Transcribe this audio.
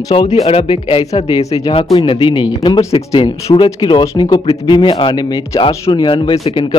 Saudi अरब एक ऐसा देश है जहाँ कोई नदी नहीं है। नंबर 16, सूरज की रोशनी को पृथ्वी में आने में 499 सेकंड का